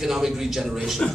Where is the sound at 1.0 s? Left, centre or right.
Centre.